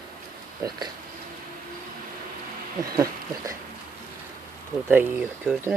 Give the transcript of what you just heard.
Bak. Bak. Burada yiyor. Gördünüz.